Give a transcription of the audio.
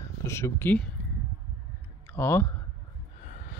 Tu szybki. O.